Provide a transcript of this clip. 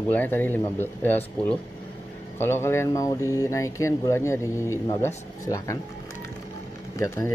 Gulanya tadi 15, 10. Kalau kalian mau dinaikin gulanya di 15, silahkan. Jatuhnya.